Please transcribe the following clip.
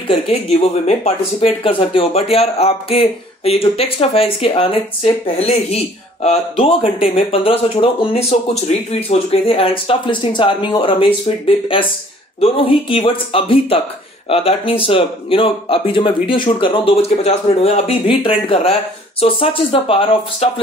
करके give away में participate कर सकते हो। बट यार आपके ये जो टेक स्टफ है इसके आने से पहले ही 2 घंटे में 1500 छोड़ो 1900 कुछ रीट्वीट्स हो चुके थे। And stuff listings army और अमेजफिट बिप एस दोनों ही कीवर्ड्स अभी तक, that means अभी जो मैं वीडियो शूट कर रहा हूं 2:50 हुए, अभी भी ट्रेंड कर रहा है। So such is the power of stuff।